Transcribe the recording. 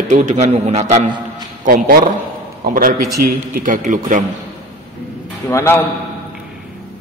Itu dengan menggunakan kompor LPG 3 kg. Dimana.